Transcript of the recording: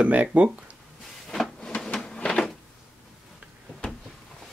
The MacBook.